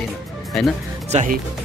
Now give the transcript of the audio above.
होइन, चाहे।